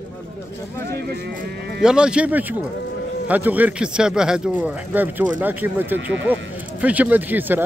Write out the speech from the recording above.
يلا جايبه شموع. هادو غير كسابه، هادو حبابتو هنا كيما تشوفوا في جمعة كيسر.